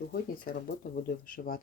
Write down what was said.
Сьогодні ця робота буде вишивати.